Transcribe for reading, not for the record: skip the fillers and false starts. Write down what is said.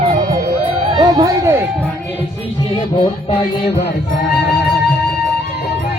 ও ভাই রে, ধানের শীষে ভোটটা এবার চাই।